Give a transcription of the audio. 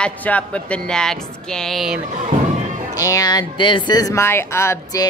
Catch up with the next game. And this is my update.